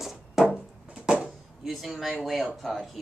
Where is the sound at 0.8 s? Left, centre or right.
Right.